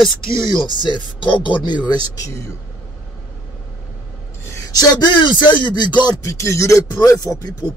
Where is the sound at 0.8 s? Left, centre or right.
Left.